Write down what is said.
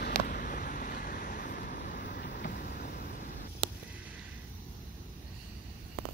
(no speech)